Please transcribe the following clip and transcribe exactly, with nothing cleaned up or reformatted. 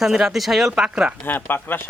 রাতি সাইওয়াল পাকড়া। হ্যাঁ, পাকড়া।